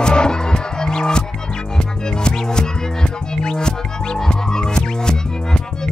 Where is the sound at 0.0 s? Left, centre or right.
Left.